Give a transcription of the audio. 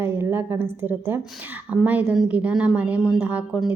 ಎಲ್ಲ ಕಾಣಿಸ್ತಿರುತ್ತೆ. ಅಮ್ಮ ಇದೊಂದು ಗಿಡನ ಮನೆ ಮುಂದೆ ಹಾಕ್ಕೊಂಡಿದ್ದಾರೆ.